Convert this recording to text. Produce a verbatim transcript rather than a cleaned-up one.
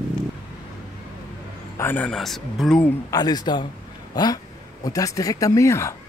Ananas, Blumen, alles da. Und das direkt am Meer.